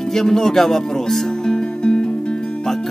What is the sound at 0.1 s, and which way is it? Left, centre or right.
Speech, centre.